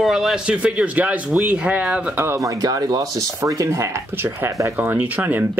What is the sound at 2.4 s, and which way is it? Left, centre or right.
Speech, right.